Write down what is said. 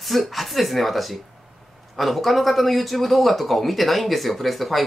初ですね、私。他の方の YouTube 動画とかを見てないんですよ、プレステ5。